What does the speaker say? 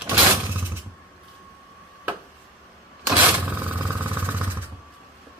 (no speech)